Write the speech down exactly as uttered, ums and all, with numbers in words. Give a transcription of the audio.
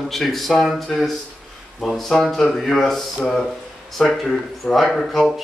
Chief Scientist, Monsanto, the U S uh, Secretary for Agriculture.